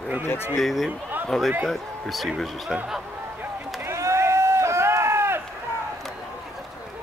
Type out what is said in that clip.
They've got receivers this time.